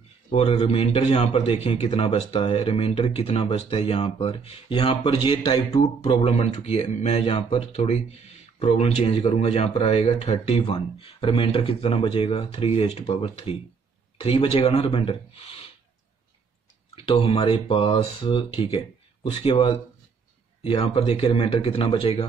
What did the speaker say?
और रिमाइंडर यहाँ पर देखें कितना बचता है, रिमाइंडर कितना बचता है यहाँ पर। यहाँ पर ये टाइप 2 प्रॉब्लम बन चुकी है। मैं यहाँ पर थोड़ी प्रॉब्लम चेंज करूंगा, यहाँ पर आएगा 31, रिमाइंडर कितना बचेगा 3 raised power 3, 3 बचेगा ना रिमाइंडर, तो हमारे पास ठीक है। उसके बाद यहाँ पर देखिए रिमाइंडर कितना बचेगा।